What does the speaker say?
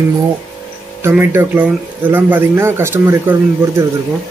Tomato clown இதெல்லாம் பார்த்தீங்கன்னா customer requirement பொறுத்து எடுத்திருக்கோம்.